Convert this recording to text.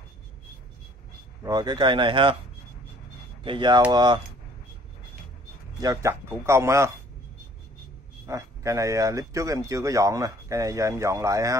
Rồi cái cây này ha, cây dao chặt thủ công ha. Cây này clip trước em chưa có dọn nè, cây này giờ em dọn lại ha.